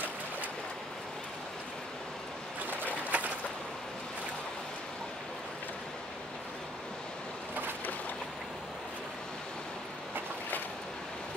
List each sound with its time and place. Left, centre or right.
2.8 s bird: right